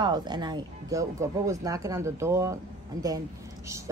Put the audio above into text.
And Gilbert was knocking on the door, and then.